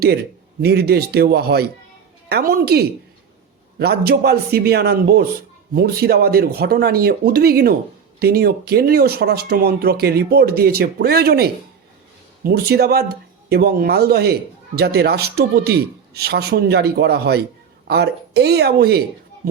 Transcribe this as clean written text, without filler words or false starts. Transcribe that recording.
নির্দেশ দেওয়া হয়। এমনকি রাজ্যপাল সিভি আনন্দ বোস মুর্শিদাবাদের ঘটনা নিয়ে উদ্বিগ্ন, তিনিও কেন্দ্রীয় স্বরাষ্ট্রমন্ত্রকে রিপোর্ট দিয়েছে প্রয়োজনে মুর্শিদাবাদ এবং মালদহে যাতে রাষ্ট্রপতি শাসন জারি করা হয়। আর এই আবহে।